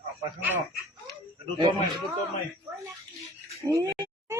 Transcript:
ออกไปข้างนอก ไปดูตัวใหม่ไปดูตัวใหม่